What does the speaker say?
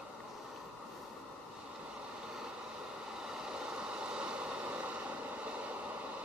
(no speech)